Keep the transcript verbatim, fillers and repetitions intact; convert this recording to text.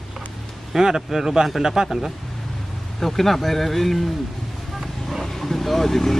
Memang ada perubahan pendapatan kah? Tahu kenapa akhir-akhir ini beta ojek ini.